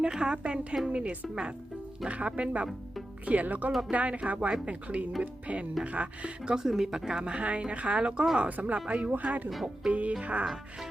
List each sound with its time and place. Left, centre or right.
0.0 s speech: right
3.2 s speech: right
3.7 s speech: centre
3.9 s speech: right
6.6 s speech: centre
8.4 s speech: right
10.4 s speech: centre